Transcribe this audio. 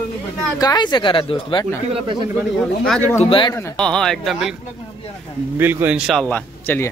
काहे से करा दोस्त, बैठना तू बैठना। हाँ हाँ एकदम बिल्कुल बिल्कुल इंशाअल्लाह। चलिए।